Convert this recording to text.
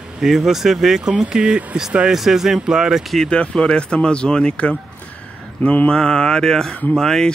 E você vê como que está esse exemplar aqui da floresta amazônica, numa área mais